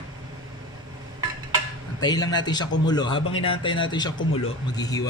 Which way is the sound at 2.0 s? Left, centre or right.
Centre.